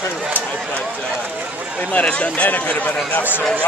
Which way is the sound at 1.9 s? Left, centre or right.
Left.